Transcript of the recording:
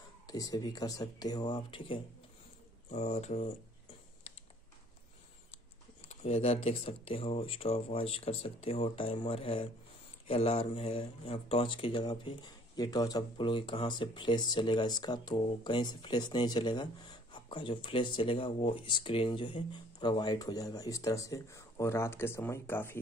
तो इसे भी कर सकते हो आप, ठीक है। और वेदर देख सकते हो, स्टॉप वॉच कर सकते हो, टाइमर है, अलार्म है। यहाँ टॉर्च की जगह पे ये टॉर्च आप बोलोगे कहाँ से फ्लैश चलेगा इसका, तो कहीं से फ्लैश नहीं चलेगा, आपका जो फ्लैश चलेगा वो स्क्रीन जो है पूरा वाइट हो जाएगा इस तरह से। और रात के समय काफ़ी।